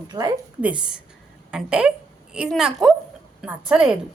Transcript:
Like this అంటే ఇది నాకు నచ్చలేదు.